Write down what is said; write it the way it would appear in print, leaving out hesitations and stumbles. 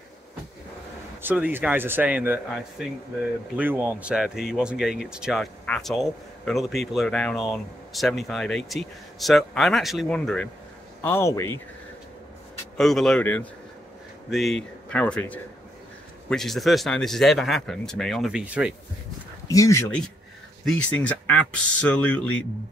Some of these guys are saying that I think the blue one said he wasn't getting it to charge at all, and other people are down on 75, 80. So I'm actually wondering, are we overloading the power feed? Which is the first time this has ever happened to me on a V3. Usually, these things are absolutely